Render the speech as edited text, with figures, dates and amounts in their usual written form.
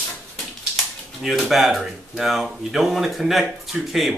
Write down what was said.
near the battery. Now, you don't want to connect two cables.